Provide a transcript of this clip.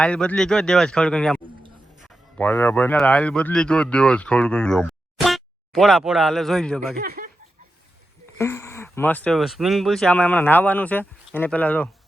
હાલ બદલી ગયો દેવાજ ખડ આમ. ભાઈ ભાઈ, હાલ બદલી ગયો દેવાજ ખડ. પોળા પોળા હાલે, જોઈ લો. બાકી મસ્ત એવું સ્વિમિંગ પુલ છે. આમાં હમણાં નાહવાનું છે. એને પેલા જો.